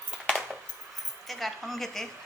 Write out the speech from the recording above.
ते गाठ करून घेते.